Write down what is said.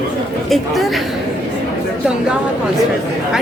एकतर दंगा हा कॉन्स्टंट.